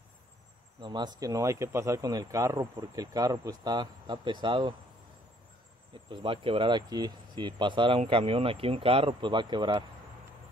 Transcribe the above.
Nomás que no hay que pasar con el carro porque el carro pues está pesado. Y pues va a quebrar aquí. Si pasara un camión aquí, un carro, pues va a quebrar.